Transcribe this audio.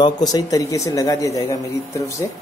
Lock को सही तरीके से लगा दिया जाएगा मेरी तरफ से।